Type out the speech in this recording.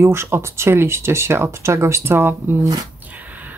Już odcięliście się od czegoś, co.